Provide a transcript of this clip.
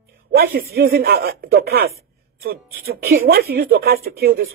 Why she's using Dorcas to kill? Why she used Dorcas to kill this?